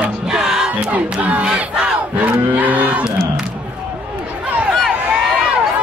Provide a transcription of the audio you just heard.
Incomplete. Third down.